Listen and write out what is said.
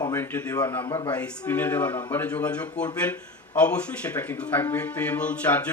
কমেন্টে দেওয়া নাম্বার বা স্ক্রিনে দেওয়া নাম্বারে যোগাযোগ করবেন। অবশ্যই সেটা কিন্তু থাকবে পেয়েবল চার্জের।